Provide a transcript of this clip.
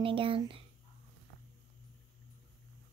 Again.